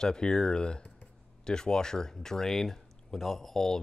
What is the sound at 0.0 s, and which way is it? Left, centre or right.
Speech, centre.